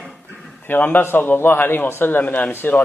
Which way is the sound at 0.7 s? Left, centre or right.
Left.